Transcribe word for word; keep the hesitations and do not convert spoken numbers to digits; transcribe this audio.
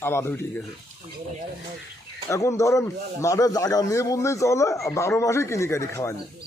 আবাদ হয়ে গেছে। এখন ধরেন মাঠে জায়গা নিয়ে বললেই চলে, বারো মাসেই কিনে কাটি খাওয়ানি।